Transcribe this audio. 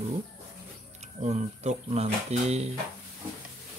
Untuk nanti.